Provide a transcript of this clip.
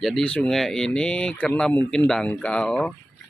Jadi sungai ini karena mungkin dangkal.